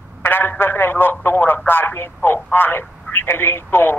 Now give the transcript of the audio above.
And I just bless and love the woman of God being so honest and being so